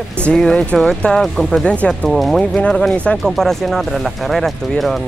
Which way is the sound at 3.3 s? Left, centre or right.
Centre.